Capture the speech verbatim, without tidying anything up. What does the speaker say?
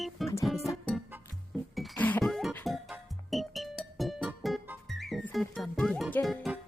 관찰하고 있어. 우산을 가져왔는 귤이에요. 귤.